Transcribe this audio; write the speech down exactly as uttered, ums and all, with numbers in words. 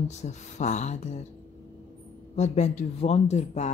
Onze Vader, wat bent u wonderbaar.